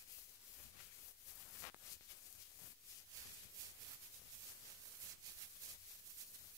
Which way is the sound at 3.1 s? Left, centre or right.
Right.